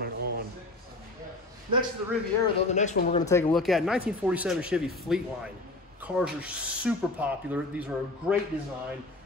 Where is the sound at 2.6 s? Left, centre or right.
Left.